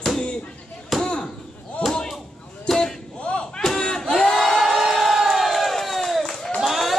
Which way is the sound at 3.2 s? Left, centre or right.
Left.